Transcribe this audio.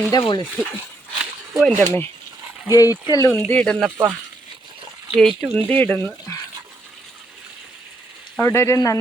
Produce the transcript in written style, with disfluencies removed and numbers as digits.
എന്റെ പോളിസി. ഓ എന്റെ അമ്മേ, ഗേറ്റെല്ലാം ഉന്തിയിടുന്നപ്പാ, ഗേറ്റ് ഉന്തിയിടുന്നു. അവിടെ ഒരു.